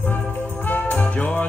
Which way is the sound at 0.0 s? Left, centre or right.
Left.